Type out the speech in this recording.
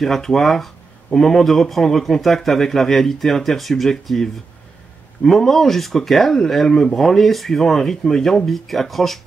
Respiratoire au moment de reprendre contact avec la réalité intersubjective. Moment jusqu'auquel elle me branlait suivant un rythme iambique à croche.